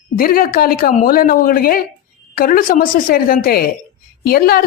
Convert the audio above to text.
ದೀರ್ಘಕಾಲಿಕ ಮೂಲೆ ನೋವುಗಳಿಗೆ, ಕರುಳು ಸಮಸ್ಯೆ ಸೇರಿದಂತೆ ಎಲ್ಲ.